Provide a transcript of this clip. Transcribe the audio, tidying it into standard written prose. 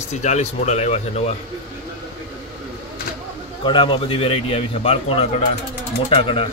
30થી 40 model આવ્યા છે નવા. કડામાં બધી વેરાયટી આવી છે, બાળકોના કડા, મોટા કડા.